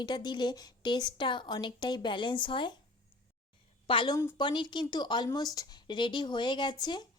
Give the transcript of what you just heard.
এটা দিলে টেস্টটা অনেকটাই ব্যালেন্স হয়। পালং পনির কিন্তু অলমোস্ট রেডি হয়ে গেছে।